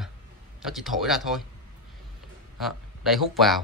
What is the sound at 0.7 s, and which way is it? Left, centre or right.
Speech, centre.